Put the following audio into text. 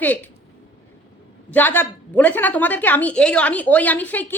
Fake. যা যা বলেছে না তোমাদেরকে, আমি এই, আমি ওই, আমি সেই, কি।